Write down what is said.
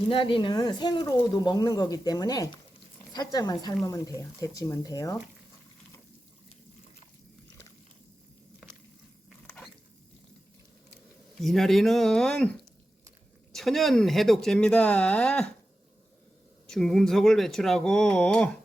미나리는 생으로도 먹는 거기 때문에 살짝만 삶으면 돼요. 데치면 돼요. 미나리는 천연 해독제입니다. 중금속을 배출하고.